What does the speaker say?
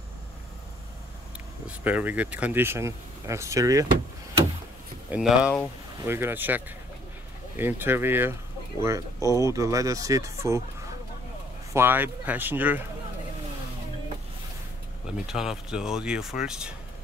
It's very good condition exterior. And now we're gonna check interior with all the leather seat for 5 passenger. Let me turn off the audio first.